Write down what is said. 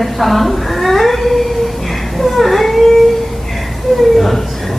Falando?